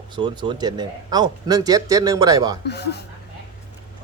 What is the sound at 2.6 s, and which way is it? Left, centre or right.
Speech, left.